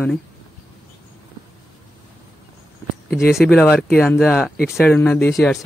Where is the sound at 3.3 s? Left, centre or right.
Centre.